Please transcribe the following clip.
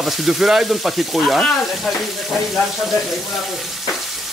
Parske dofé la, i donn pa tro, hein. Ah, lès ali, lès ali, la, sa bèk la, i fo la.